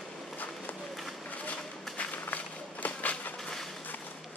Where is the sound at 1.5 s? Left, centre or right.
Left.